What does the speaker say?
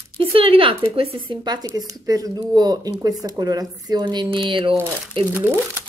Mi sono arrivate queste simpatiche Superduo in questa colorazione nero e blu.